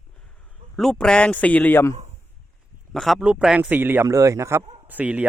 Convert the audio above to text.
รูปแปลงสี่เหลี่ยม นะครับ รูปแปลงสี่เหลี่ยมเลยนะครับ สี่เหลี่ยม